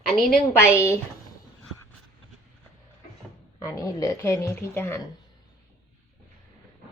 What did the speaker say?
อันนี้นึ่งไป อันนี้เหลือแค่นี้ที่จะหั่น